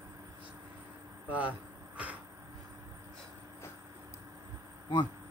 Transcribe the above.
5, 1.